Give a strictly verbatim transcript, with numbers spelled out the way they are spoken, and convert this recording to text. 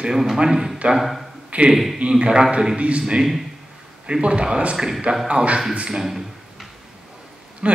Una maglietta che in caratteri Disney riportava la scritta Auschwitzland. Noi